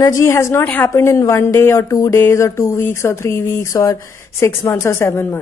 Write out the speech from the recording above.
Energy has not happened in one day or 2 days or 2 weeks or 3 weeks or 6 months or 7 months.